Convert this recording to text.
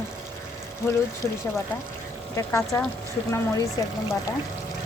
হলুদ সরিষা বাটা, এটা কাঁচা শুকনো মরিচ একদম বাটা।